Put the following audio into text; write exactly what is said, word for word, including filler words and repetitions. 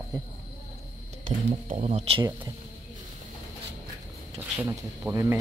Thế thì mất bỏ nó chế thế cho chế nó chỉ bỏ mẹ mẹ.